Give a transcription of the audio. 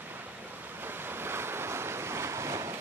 (no speech)